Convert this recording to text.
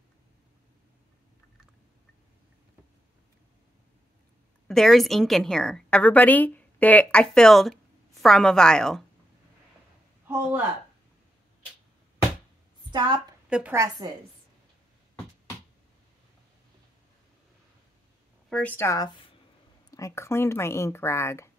There is ink in here. Everybody, I filled from a vial. Hold up. Stop the presses. First off, I cleaned my ink rag.